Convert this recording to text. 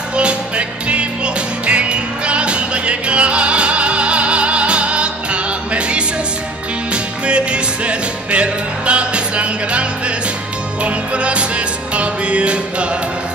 Afectivo en cada llegada. Me dices verdades sangrantes con frases abiertas.